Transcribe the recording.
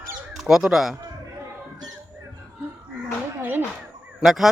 কতটা? ভালো থাকে না। না।